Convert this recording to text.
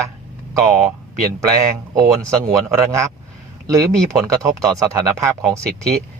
ก่อ เปลี่ยนแปลง โอน สงวน ระงับ หรือมีผลกระทบต่อสถานภาพของสิทธิ